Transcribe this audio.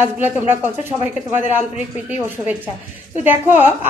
ক্লাসগুলো তোমরা করছো, সবাইকে তোমাদের আন্তরিক প্রীতি ও শুভেচ্ছা। তো দেখো,